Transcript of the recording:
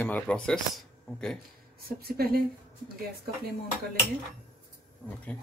हमारा process. Okay, सबसे पहले गैस का फ्लेम ऑन कर लेंगे। ओके।